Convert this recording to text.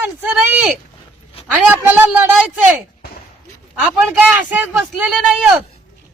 माणसं नाही आणि आपल्याला लढायचंय. आपण काय असेच बसलेले नाही आहोत.